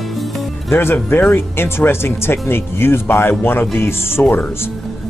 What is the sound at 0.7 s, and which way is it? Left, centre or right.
Speech, left.